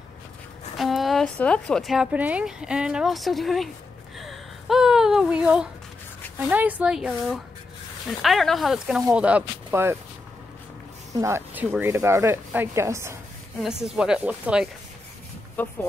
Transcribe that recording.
So that's what's happening, and I'm also doing, oh, the wheel, a nice light yellow, and I don't know how that's gonna hold up, but I'm not too worried about it, I guess. And this is what it looked like before.